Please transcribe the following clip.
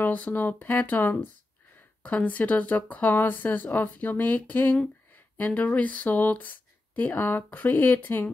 Personal patterns. Consider the causes of your making and the results they are creating.